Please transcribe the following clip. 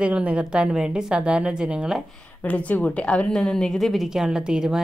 നികത്താൻ വേണ്ടി സാധാരണ ജനങ്ങളെ വിളിച്ചുകൂട്ടി അവരിൽ നിന്ന് നികുതി പിരിക്കാനുള്ള തീരുമാനം.